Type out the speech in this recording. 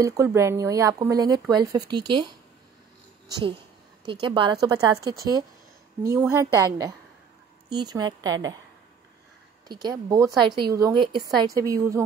बिल्कुल brand new. ये आपको मिलेंगे 1250 के 6, ठीक है, 1250 के 6। न्यू है, टैग्ड है, ईच में एक टैग है, ठीक है। बोथ साइड से यूज़ होंगे, इस साइड से भी यूज़ होंगे।